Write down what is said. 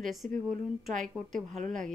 Recipe বলুন, try করতে ভালো লাগে।